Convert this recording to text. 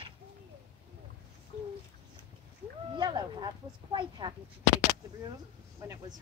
Yellow Hat was quite happy to take up the broom when it was.